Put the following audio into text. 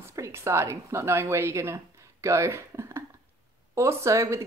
It's pretty exciting, not knowing where you're gonna go. Also, with the